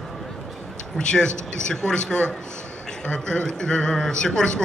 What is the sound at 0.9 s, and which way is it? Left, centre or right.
A man's voice, centre.